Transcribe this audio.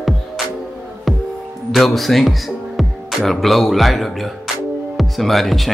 Double sinks. Got a blow light up there. Somebody changed.